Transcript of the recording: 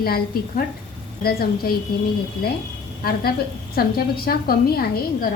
लाल तिखट अर्धा चमचा इथे मी घेतलं आहे, अर्धा चमच्यापेक्षा कमी आहे. गरम.